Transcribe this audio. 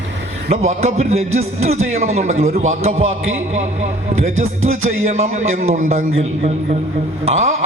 വഖഫ് register ചെയ്യണമെന്നുണ്ടെങ്കിൽ, ഒരു വഖഫാക്കി register ചെയ്യണം എന്നുണ്ടെങ്കിൽ ആ